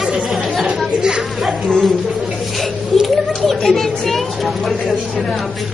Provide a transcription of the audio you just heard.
ಇಲ್ಲಿ ಮತ್ತೆ.